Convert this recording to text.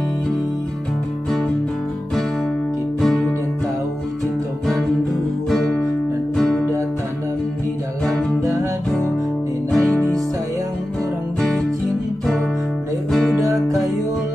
Kini den tahu cinta manduo dan udah tanam di dalam dado. Denai disayang orang dicinto, de udah kayo.